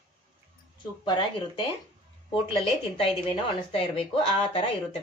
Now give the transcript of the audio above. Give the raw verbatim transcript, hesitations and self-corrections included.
ಸೂಪರಾಗಿರುತ್ತೆ. ಹೋಟ್ಲಲ್ಲೇ ತಿಂತಾ ಇದೀವೇನೋ ಅನಿಸ್ತಾ ಇರಬೇಕು, ಆ ಥರ ಇರುತ್ತೆ.